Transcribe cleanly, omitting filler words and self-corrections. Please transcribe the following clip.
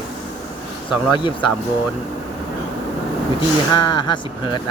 223 โวลต์ อยู่ที่ 5 50 เฮิรตซ์นะ